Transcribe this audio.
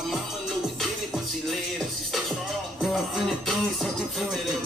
Mama knew we did it, but she led and she stayed strong. 100 B's, 60 clip it.